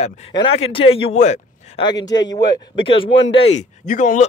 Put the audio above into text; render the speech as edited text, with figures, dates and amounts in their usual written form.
And I can tell you what, because one day you're going to look